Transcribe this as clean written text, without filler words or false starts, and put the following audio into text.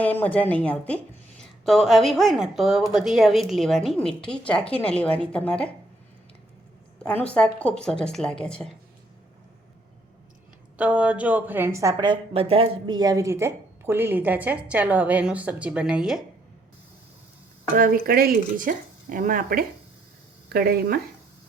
એ મજા નહીં આવતી. તો આવી હોય ને તો બધી આવી જ લેવાની, મીઠી ચાખીને લેવાની તમારે. આનું શાક ખૂબ સરસ લાગે છે. તો જો ફ્રેન્ડ્સ, આપણે બધા જ બી આવી રીતે ફોલી લીધા છે. ચાલો હવે એનું સબ્જી બનાવીએ. તો આવી કઢાઈ લીધી છે, એમાં આપણે કઢાઈમાં